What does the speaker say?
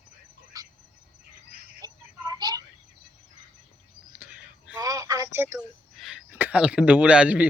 হ্যাঁ, আছে তো। কালকে দুপুরে আসবি?